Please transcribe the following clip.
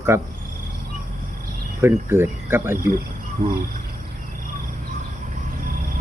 กับเพิ่นเกิดกับอายุ